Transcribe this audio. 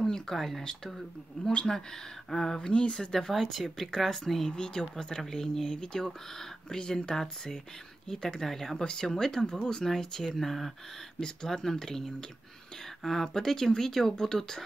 Уникальная, что можно в ней создавать прекрасные видео поздравления, видеопрезентации и так далее. Обо всем этом вы узнаете на бесплатном тренинге. Под этим видео будут